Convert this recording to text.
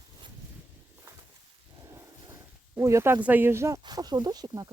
Ой, я так заїжджав. А що, дощик накрив?